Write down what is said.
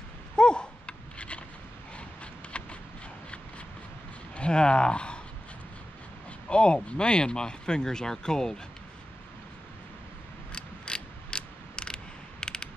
Whew. Ah. Oh man, my fingers are cold.